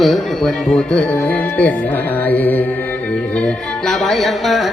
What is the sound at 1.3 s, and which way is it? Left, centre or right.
Speech, centre.